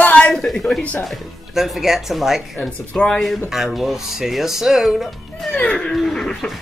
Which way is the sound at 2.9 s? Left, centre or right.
Left.